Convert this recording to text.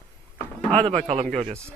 Hadi bakalım, göreceğiz.